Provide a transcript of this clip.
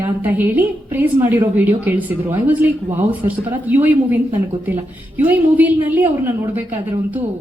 ಅಂತ ಹೇಳಿ ಪ್ರೇಸ್ ಮಾಡಿರೋ video ಕೇಳಿಸಿದ್ರು. I was like, "Wow sir, super." ಅದು UI movie ಅಂತ ನನಗೆ ಗೊತ್ತಿಲ್ಲ. UI ಮೂವಿನಲ್ಲಿ ಅವ್ರನ್ನ ನೋಡ್ಬೇಕಾದ್ರೆ ಅಂತೂ.